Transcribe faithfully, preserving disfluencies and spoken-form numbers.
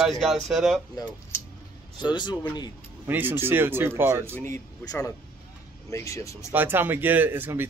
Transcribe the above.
Guys got it set up? No. So this is what we need. We need some C O two parts. We need. We're trying to makeshift some stuff. By the time we get it, it's gonna be.